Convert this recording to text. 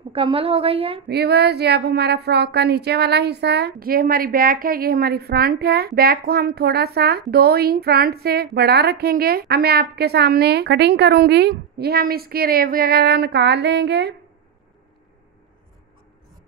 मुकम्मल हो गई है। व्यूअर्स, ये अब हमारा फ्रॉक का नीचे वाला हिस्सा है। ये हमारी बैक है, ये हमारी फ्रंट है। बैक को हम थोड़ा सा 2 इंच फ्रंट से बड़ा रखेंगे। अब मैं आपके सामने कटिंग करूंगी। ये हम इसके रेब वगैरह निकाल लेंगे।